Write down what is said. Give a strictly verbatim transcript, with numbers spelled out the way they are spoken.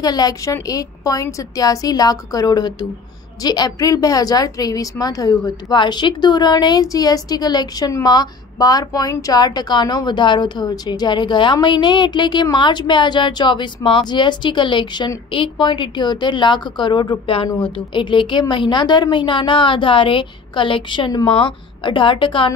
Collection એક point સત્યાસી લાખ કરોડ હતું, જે એપ્રિલ બે હજાર ત્રેવીસમાં થયું હતું. વાર્ષિક ધોરણે જીએસટી કલેક્શનમાં બાર પોઈન્ટ ચાર ટકાનો વધારો થયો છે, જ્યારે ગયા મહિને એટલે કે માર્ચ બે હજાર ચોવીસમાં જીએસટી કલેક્શન એક પોઈન્ટ ઇઠ્યોતેર લાખ કરોડ રૂપિયાનું હતું, એટલે કે મહિના દર મહિનાના આધારે કલેક્શનમાં અઢાર ટકાનો.